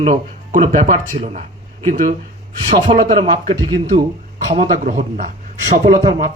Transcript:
কোনো ব্যাপার ছিল না। কিন্তু সফলতার মাপকাঠি কিন্তু ক্ষমতা গ্রহণ না, সফলতার মাপ।